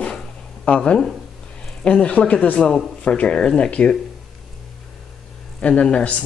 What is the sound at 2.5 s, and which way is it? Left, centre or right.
Speech, centre.